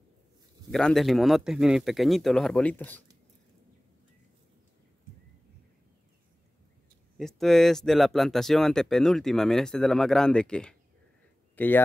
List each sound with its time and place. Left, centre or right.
0.7 s speech: centre
7.2 s speech: centre